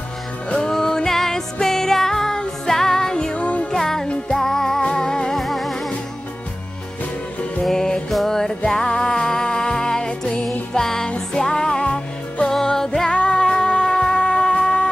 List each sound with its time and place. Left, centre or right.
0.5 s music: left
3.3 s music: left
3.7 s music: centre
5.3 s music: centre
7.7 s music: centre